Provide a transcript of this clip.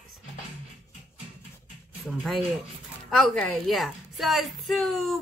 Some pads. Okay, yeah. So it's two.